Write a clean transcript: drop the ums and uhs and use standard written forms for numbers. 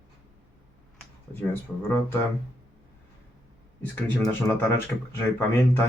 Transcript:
Wchodzimy z powrotem. I skręcimy naszą latareczkę, żeby pamiętać.